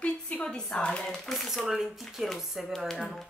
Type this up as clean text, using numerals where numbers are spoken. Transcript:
Pizzico di sale. Queste sono lenticchie rosse però erano.